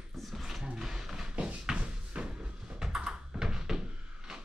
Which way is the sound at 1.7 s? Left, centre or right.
Right.